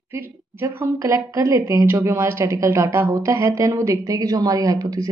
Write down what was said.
फिर जब हम कलेक्ट कर लेते हैं जो भी हमारा स्टैटिकल डाटा होता है, then वो देखते हैं कि जो हमारी हाइपोथेसिस।